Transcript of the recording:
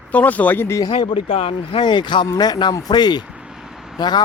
ต้องรถสวยยินดีให้บริการให้คำแนะนำฟรี นะครับ